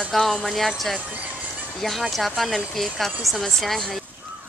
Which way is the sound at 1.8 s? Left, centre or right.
Centre.